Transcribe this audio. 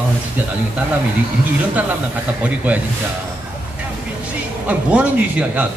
아, 진짜 나중에 딸라면 이런 딸라면 갖다 버릴 거야 진짜. 아니, 뭐 하는 짓이야. 야.